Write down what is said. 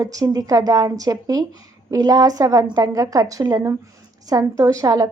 వచ్చింది కదా అని చెప్పి విలాసవంతంగా ఖర్చులను, సంతోషాలకు.